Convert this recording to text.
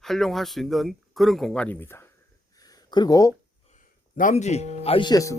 활용할 수 있는 그런 공간입니다. 그리고 남지 ICS.